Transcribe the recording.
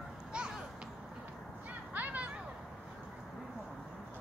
가위바위보.